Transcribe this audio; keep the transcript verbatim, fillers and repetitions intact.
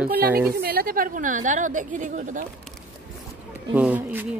করলে আমি কিছু মেলাতে পারবো না। দাঁড়াও দেখি, দেখো এটা দাও। হুম।